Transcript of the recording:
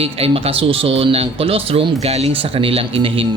Ay makasuso ng colostrum galing sa kanilang inahin.